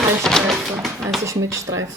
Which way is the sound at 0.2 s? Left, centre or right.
Centre.